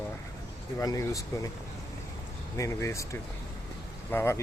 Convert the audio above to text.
ఇవన్నీ చూసుకొని నేను వేస్ట్, నా వల్ల.